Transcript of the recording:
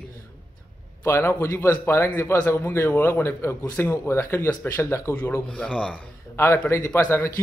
پالنګ خو جی بس پالنګ د پاسه مونږ یو وړه غونې کرسۍ ودخ کړی، سپیشل د کو جوړو مونږ. هغه پړې د پاسه هغه.